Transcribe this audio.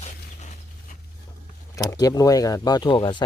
การเก็บหน่วยกับบ้าวโชคก็ใส่